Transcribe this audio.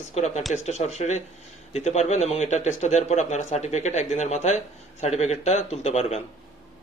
করে আপনার টেস্টটা সরাসরি দিতে পারবেন এবং এটা টেস্টটা দেওয়ার পর আপনারা সার্টিফিকেট একদিনের মাথায় সার্টিফিকেটটা তুলতে পারবেন।